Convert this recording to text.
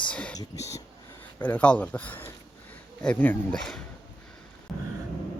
Böyle kaldırdık. Evin önünde.